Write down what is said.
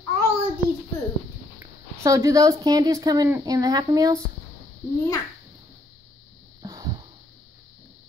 All of these food. So do those candies come in the Happy Meals? No.